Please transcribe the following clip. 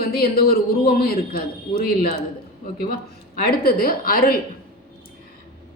வந்து எந்த ஒரு உருவமும் இருக்காது, உரு இல்லாதது. ஓகேவா? அடுத்தது அருள்.